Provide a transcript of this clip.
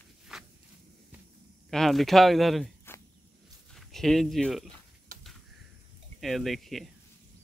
कहाँ दिखाओ इधर भी खजूर, ये देखिए।